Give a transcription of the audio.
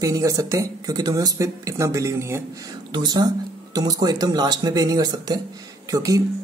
पे नहीं कर सकते क्योंकि तुम्हें उस पर इतना बिलीव नहीं है। दूसरा, तुम उसको एकदम लास्ट में पे नहीं कर सकते क्योंकि